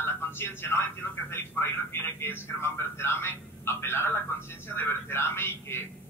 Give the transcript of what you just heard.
La conciencia, ¿no? Entiendo que Félix por ahí refiere que es Germán Berterame, apelar a la conciencia de Berterame y que